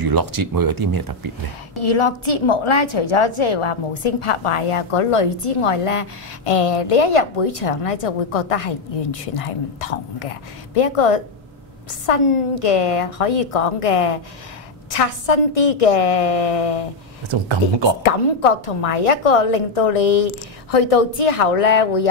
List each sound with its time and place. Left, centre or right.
0.0 s speech: right
1.8 s a woman's voice: left
17.3 s speech: right
18.0 s a woman's voice: left